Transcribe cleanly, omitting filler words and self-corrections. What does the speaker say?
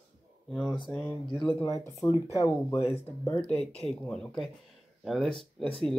You know what I'm saying? Just looking like the Fruity Pebble, but it's the birthday cake one, okay? Now let's see.